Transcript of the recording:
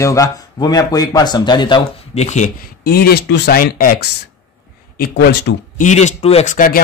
होगा वो मैं आपको एक बार समझा देता हूँ। देखिए e raise to sine x equals to e raise to x का क्या